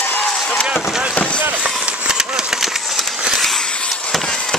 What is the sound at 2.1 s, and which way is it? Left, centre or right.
Vehicle, centre.